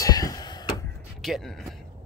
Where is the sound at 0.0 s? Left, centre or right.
Centre.